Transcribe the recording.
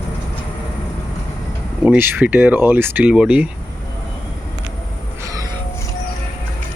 19 ফিটের all steel body.